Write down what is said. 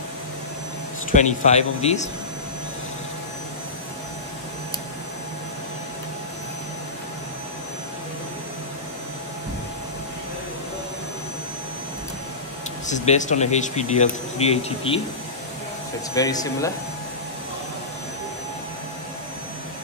It's 25 of these. This is based on a HP DL380p, so it's very similar.